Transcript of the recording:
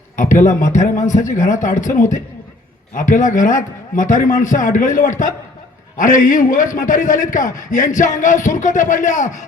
आपल्याला म्हाताऱ्या माणसाची घरात अडचण होते, आपल्याला घरात म्हातारी माणसं आडगळीला वाटतात. अरे ही वयच म्हातारी झालीत का, यांच्या अंगावर सुरकत्या पडल्या.